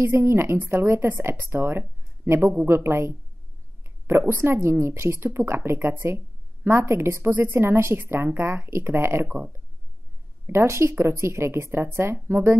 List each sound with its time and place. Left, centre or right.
0.0 s speech: right
4.3 s speech: right